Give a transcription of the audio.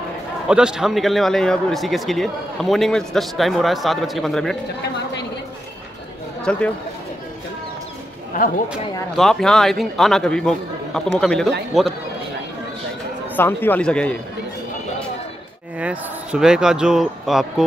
और जस्ट हम निकलने वाले हैं अब ऋषिकेश के लिए। हम मॉर्निंग में जस्ट टाइम हो रहा है 7:15। चलते हो तो आप यहाँ I think आना कभी, आपको मौका मिले तो। बहुत शांति वाली जगह है ये। सुबह का जो आपको।